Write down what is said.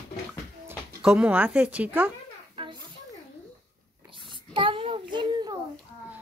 ¿Cómo haces, chica? Se está moviendo.